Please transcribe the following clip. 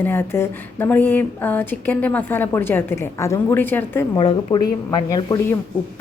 അതിനകത്ത് നമ്മൾ ഈ ചിക്കന്റെ മസാലപ്പൊടി ചേർത്തില്ലേ, അതും കൂടി ചേർത്ത് മുളക് പൊടിയും മഞ്ഞൾപ്പൊടിയും ഉപ്പും.